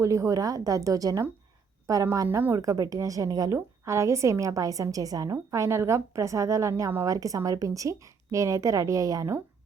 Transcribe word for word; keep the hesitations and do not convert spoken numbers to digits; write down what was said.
పులిహోర, దద్దోజనం, పరమాన్నం, ఉడకబెట్టిన శనగలు, అలాగే సేమియా పాయసం చేశాను. ఫైనల్గా ప్రసాదాలన్నీ అమ్మవారికి సమర్పించి నేనైతే రెడీ అయ్యాను.